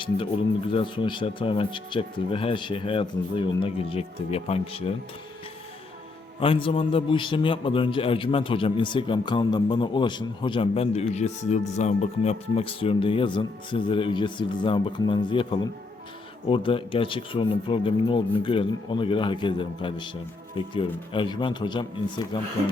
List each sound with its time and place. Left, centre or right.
0.7 s a man's voice: left
6.4 s a man's voice: left
16.5 s a man's voice: left